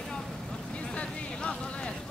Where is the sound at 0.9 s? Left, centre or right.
Left.